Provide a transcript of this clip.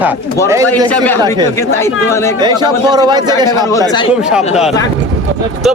বড় ভাই হিসাবে আমি তোকে দায়িত্ব অনেক এইসব বড় ভাই থেকে সাবধান, খুব সাবধান। তো।